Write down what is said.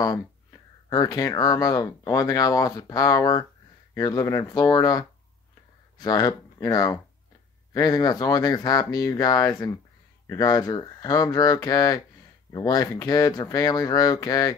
Hurricane Irma. The only thing I lost is power. Here living in Florida. So I hope, you know, if anything, that's the only thing that's happened to you guys, and your guys' homes are okay, your wife and kids or families are okay.